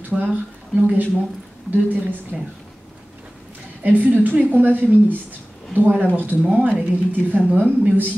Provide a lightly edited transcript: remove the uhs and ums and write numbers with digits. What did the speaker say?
L'engagement de Thérèse Clerc. Elle fut de tous les combats féministes, droit à l'avortement, à l'égalité femmes-hommes, mais aussi